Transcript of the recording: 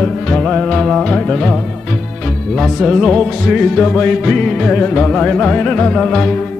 La la la la la la. Lasă loc și dă mai bine, la la la la la la.